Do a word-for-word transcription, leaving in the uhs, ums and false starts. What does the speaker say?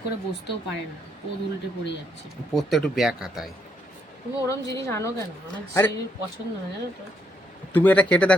করে বসতেও পারে না, পোদ উল্টে পড়ে যাচ্ছে। পড়তে একটু ব্যাকা তাই। তুমি ওরম জিনিস আনো কেন? আমার আরে- জিনিস পছন্দ হয়, জানো তো। তুমি এটা কেটে দেখো।